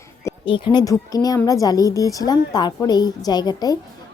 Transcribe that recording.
এখানে ধূপ কিনে আমরা জ্বালিয়ে দিয়েছিলাম। তারপর এই জায়গাটায়।